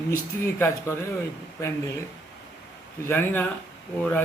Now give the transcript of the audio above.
মিস্ত্রির কাজ করে ওই প্যান্ডেলে। তো জানি না ও।